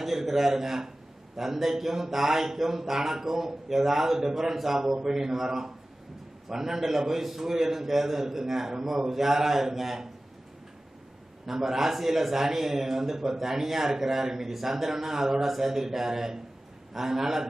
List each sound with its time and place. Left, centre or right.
0.0 s speech: centre
11.4 s speech: centre